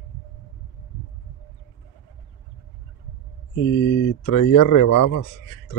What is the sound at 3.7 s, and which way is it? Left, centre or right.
Speech, left.